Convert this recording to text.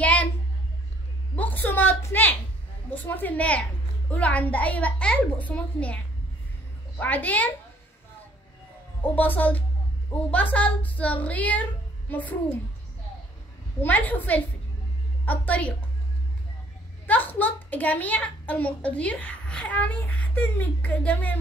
بقسماط ناعم، بقسماط الناعم، قولوا عند اي بقال بقسماط ناعم. وبعدين وبصل صغير مفروم وملح وفلفل. الطريقة: تخلط جميع المقادير، يعني هتدمج جميع.